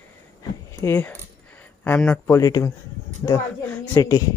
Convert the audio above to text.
Hey, I'm not polluting the city.